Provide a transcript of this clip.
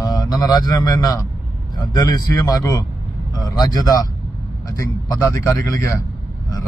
ನನ್ನ ರಾಜೀನಾಮೆಯನ್ನ ದೆಹಲಿ ಸಿಎಂ ಹಾಗೂ ರಾಜ್ಯದ I think ಪದಾಧಿಕಾರಿಗಳಿಗೆ.